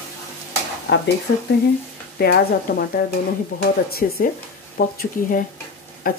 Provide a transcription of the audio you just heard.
आप देख सकते हैं प्याज और टमाटर दोनों ही बहुत अच्छे से पक चुकी है।